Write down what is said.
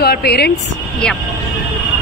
Our parents. Yep.